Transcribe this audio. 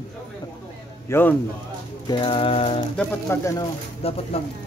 Yun. Kaya Dapat mag.